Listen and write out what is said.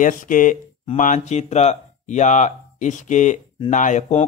के मानचित्र या इसके नायकों।